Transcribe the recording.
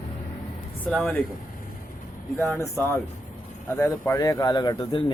അസ്സലാമു അലൈക്കും. ഇതാണ് സാൾ. അതായത് പഴയ കാലഘട്ടത്തിൽ.